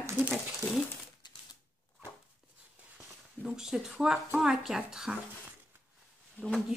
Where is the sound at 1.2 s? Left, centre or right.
Left.